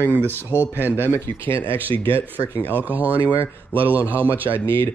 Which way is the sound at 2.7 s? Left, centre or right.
Right.